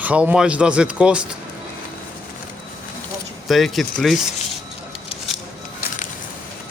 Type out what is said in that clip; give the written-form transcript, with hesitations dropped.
How much does it cost? Take it, please.